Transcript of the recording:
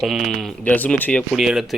ஜஸ்மு செய்யக்கூடிய எழுத்து.